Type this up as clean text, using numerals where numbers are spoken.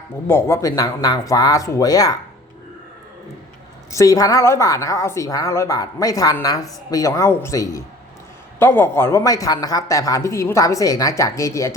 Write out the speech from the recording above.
ผมบอกว่าเป็นนางฟ้าสวยอ่ะ 4,500 บาทนะครับ เอา 4,500 บาท ไม่ทันนะ ปี 2564 ต้องบอกก่อนว่าไม่ทันนะครับ แต่ผ่านพิธีพุทธาภิเษกนะ จากเกจิอา